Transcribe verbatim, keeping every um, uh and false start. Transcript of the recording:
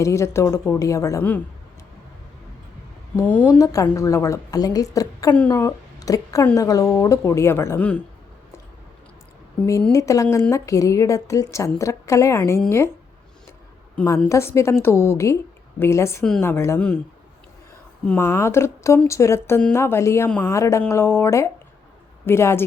ശരീരത്തോടു കൂടിയവളും മൂന്ന് കണ്ണുള്ളവളും അല്ലെങ്കിൽ തൃക്കണ്ണോ തൃക്കണ്ണുകളോട് കൂടിയവളും മിന്നിത്തിളങ്ങുന്ന കിരീടത്തിൽ ചന്ദ്രക്കല അണിഞ്ഞ് മന്ദസ്മിതം തൂകി വിലസുന്നവളും മാതൃത്വം ചുരത്തുന്ന വലിയ മാറിടങ്ങളോടെ വിരാജി.